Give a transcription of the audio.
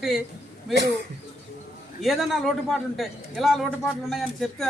మీరు ఏదైనా లోటుపాట్లు ఉంటే ఇలా లోటుపాట్లు ఉన్నాయని చెప్తే.